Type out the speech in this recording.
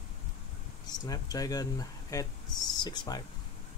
Snapdragon 865.